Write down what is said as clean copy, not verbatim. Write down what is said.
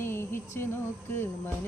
സ്നേഹിച്ച് നോക്ക്.